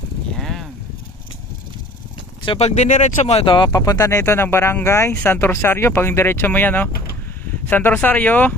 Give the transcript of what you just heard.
Yan. So pag diniretso mo ito, papunta na ito ng Barangay Santo Rosario. Pag diretso mo yan, oh. Santo Rosario.